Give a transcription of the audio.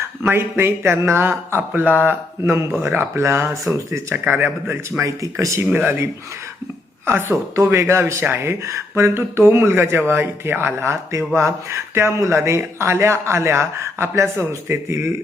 माहीत नाही त्यांना आपला नंबर, आपला संस्थेच्या कार्याबद्दलची माहिती कशी मिळाली. असो, तो वेगळा विषय आहे. परंतु तो मुलगा जेव्हा इथे आला तेव्हा त्या मुलाने आल्या आल्या आपल्या संस्थेतील.